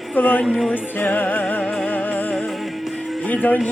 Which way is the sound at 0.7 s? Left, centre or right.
Left.